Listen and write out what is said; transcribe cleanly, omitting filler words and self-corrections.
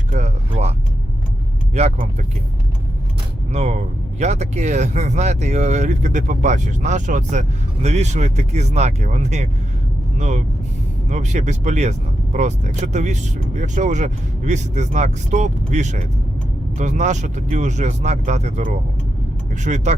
2. Як вам таке? Ну, я таке, знаєте, його рідко де побачиш. Нащо це навішують такі знаки? Вони, ну, взагалі бесполезно. Просто. Якщо вже вісите знак "стоп", вішаєте, то нащо тоді вже знак "дати дорогу"? Якщо і так.